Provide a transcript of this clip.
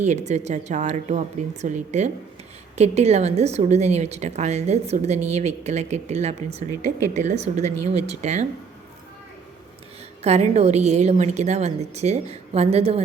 எடுத்து வச்சாச்சு ஆறட்டும் அப்படின்னு சொல்லிட்டு. கெட்டிலில் வந்து சுடுதண்ணி வச்சுட்டேன். காலையிலேருந்து சுடுதண்ணியே வைக்கல கெட்டில் அப்படின்னு சொல்லிட்டு கெட்டிலில் சுடுதண்ணியும் வச்சுட்டேன். கரண்ட் ஒரு 7 மணிக்கு தான் வந்துச்சு. வந்ததும்.